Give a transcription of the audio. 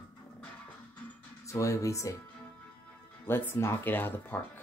So what do we say? Let's knock it out of the park.